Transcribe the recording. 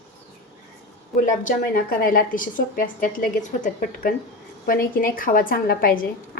गुलाबजाम आहे ना करायला अतिशय सोपे असतात, लगेच होतात पटकन, पण की नाही खावा चांगला पाहिजे.